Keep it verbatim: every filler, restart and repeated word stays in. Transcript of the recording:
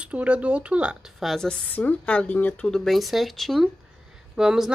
Costura do outro lado. Faz assim, alinha tudo bem certinho. Vamos na